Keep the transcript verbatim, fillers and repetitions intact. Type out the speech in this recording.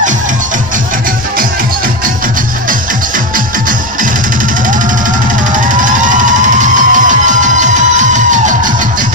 (no speech)